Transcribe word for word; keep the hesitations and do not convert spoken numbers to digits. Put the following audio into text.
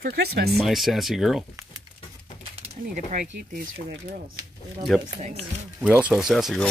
For Christmas. My sassy girl. I need to probably keep these for the girls. They love Yep. those things. We also have Sassy Girl.